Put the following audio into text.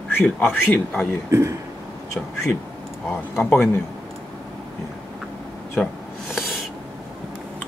휠, 아, 휠, 아, 예. 자, 휠. 아, 깜빡했네요. 예. 자.